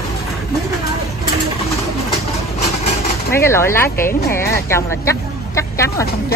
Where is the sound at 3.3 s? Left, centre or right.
Centre.